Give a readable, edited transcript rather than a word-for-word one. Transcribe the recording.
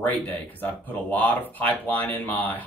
Great day because I put a lot of pipeline in my